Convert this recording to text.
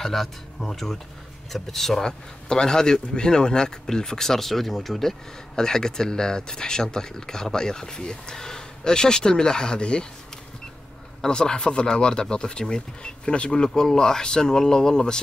حالات موجود مثبت السرعة. طبعا هذه هنا وهناك بالفكسار السعودي موجودة، هذه حقت تفتح الشنطة الكهربائية الخلفية. شاشة الملاحة هذه أنا صراحة أفضل على وارد عبد اللطيف جميل. في ناس يقول لك والله أحسن والله والله، بس.